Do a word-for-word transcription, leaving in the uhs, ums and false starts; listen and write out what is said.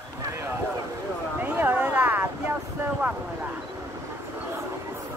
没有了啦，不要奢望了啦。